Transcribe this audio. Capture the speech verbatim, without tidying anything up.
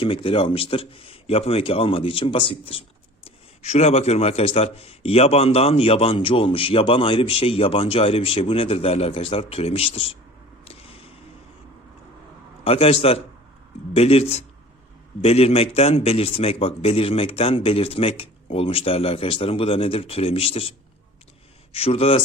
Ekleri almıştır. Yapım eki almadığı için basittir. Şuraya bakıyorum arkadaşlar. Yabandan yabancı olmuş. Yaban ayrı bir şey, yabancı ayrı bir şey. Bu nedir değerli arkadaşlar? Türemiştir. Arkadaşlar belirt, belirmekten belirtmek, bak belirmekten belirtmek olmuş değerli arkadaşlarım. Bu da nedir? Türemiştir. Şurada da